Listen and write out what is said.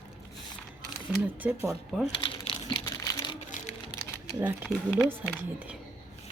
হচ্ছে পরপর রাখিগুলো সাজিয়ে দিই।